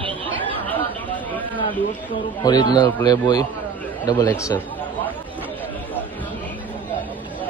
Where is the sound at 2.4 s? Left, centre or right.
Centre.